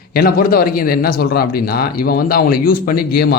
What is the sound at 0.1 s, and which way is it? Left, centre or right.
A man's voice, left.